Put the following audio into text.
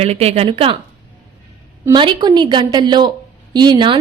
వెళితే గనుక మరికొన్ని గంటల్లో ఈ